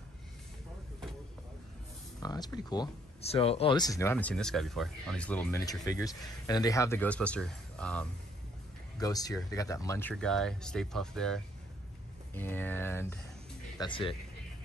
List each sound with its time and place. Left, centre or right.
2.2 s speech: centre